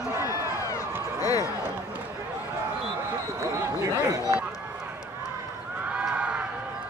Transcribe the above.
Damn.